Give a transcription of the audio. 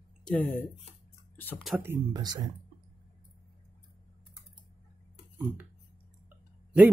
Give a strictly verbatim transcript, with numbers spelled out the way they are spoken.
即係十七點五 percent。嗯。你。